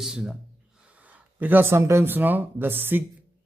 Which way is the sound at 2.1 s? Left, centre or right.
Right.